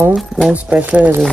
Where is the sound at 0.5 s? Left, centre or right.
Right.